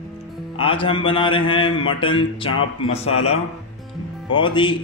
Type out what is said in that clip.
आज हम बना रहे हैं मटन चाप मसाला, बहुत ही।